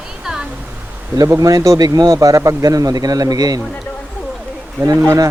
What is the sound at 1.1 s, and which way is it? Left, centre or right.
A man's voice, right.